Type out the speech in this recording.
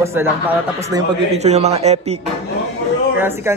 Na lang para tapos na yung pag-picture ng mga epic. Kaya si